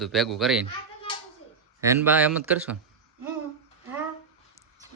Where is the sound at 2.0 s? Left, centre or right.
Centre.